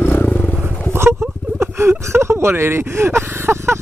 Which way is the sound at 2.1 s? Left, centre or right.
Right.